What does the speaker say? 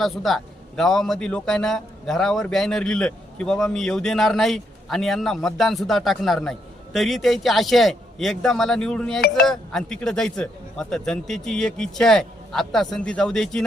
सुद्धा गावामध्ये लोकांना घरावर बॅनर लिहिलं की बाबा मी येऊ देणार नाही आणि यांना मतदान सुद्धा टाकणार नाही, तरी त्याची आशा आहे एकदा मला निवडून यायचं आणि तिकडे जायचं. मग आता जनतेची एक इच्छा आहे, आता संधी जाऊ द्यायची.